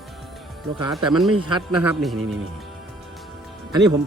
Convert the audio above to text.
ลูกค้าแต่มันไม่ชัดนะครับ นี่นี่นี่นี่ อันนี้ผม